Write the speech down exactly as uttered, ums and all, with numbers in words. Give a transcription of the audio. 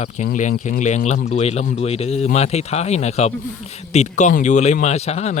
แข็งแรงแข็งแรงร่ำรวยร่ำรวยเด้อมาท้ายๆนะครับ ติดกล้องอยู่เลยมาช้านะ